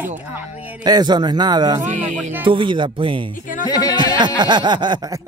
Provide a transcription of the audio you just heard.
Eso no es nada. Sí. Tu vida, pues.